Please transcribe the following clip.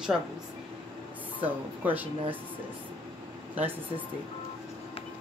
Troubles. So, of course, you're narcissistic.